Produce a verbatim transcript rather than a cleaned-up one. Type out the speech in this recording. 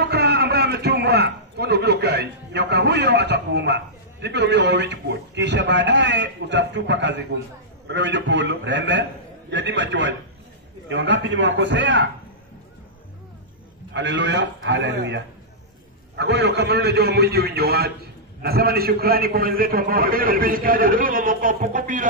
Nyoka ambaye ametumwa, Thuondo biro kayi. Nyoka huyo atakuuma, Tibiro miyowa wich kuot. Kisha baadaye utatupa kazi gumu. Mirembe jopolo. Rembe, Jadi machwany. Ni wangapi nimewakosea? Haleluya. Haleluya. Agoyo erokamano ne joma moyie winjo wach. Nasema ni shukrani kwa wenzetu ambao Wabiro piny ka jodolo mamoko pok obiro.